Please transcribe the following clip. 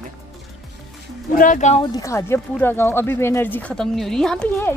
पूरा गांव दिखा दिया, पूरा गांव। अभी भी एनर्जी खत्म नहीं हो रही। यहाँ पे ये।